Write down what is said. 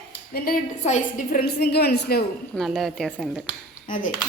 ഇതിന്റെ size difference നിങ്ങൾക്ക് മനസ്സിലാവും. നല്ല വ്യത്യാസമുണ്ട്. അതെ.